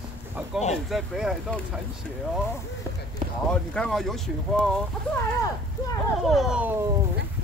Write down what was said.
阿公也在北海道铲雪哦。好，你看哦，有雪花哦。出来了，出来了。哦。